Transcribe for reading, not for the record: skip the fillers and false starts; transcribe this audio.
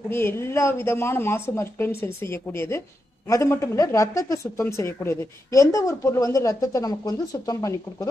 எல்லா விதமான மாசு மருட்களையும் சரி செய்யக்கூடியது. அது மட்டும் இல்லை, ரத்தத்தை சுத்தம் செய்யக்கூடியது. எந்த ஒரு பொருள் வந்து ரத்தத்தை நமக்கு வந்து சுத்தம் பண்ணி கொடுக்குதோ.